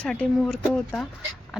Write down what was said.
साठी मुहूर्त होता.